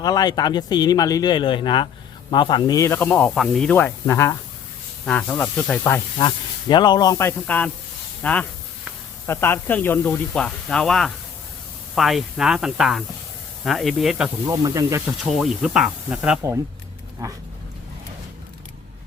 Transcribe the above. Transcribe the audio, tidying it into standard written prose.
ก็ไล่ตามเชสซีนี่มาเรื่อยๆเลยนะฮะมาฝั่งนี้แล้วก็มาออกฝั่งนี้ด้วยนะฮะ สำหรับชุดสายไฟนะเดี๋ยวเราลองไปทำการ นะ สตาร์ทเครื่องยนต์ดูดีกว่านะว่า ไฟนะต่างๆนะ ABS กับถุงลมมันยังจะโชว์อีกหรือเปล่านะครับผม อ่ะ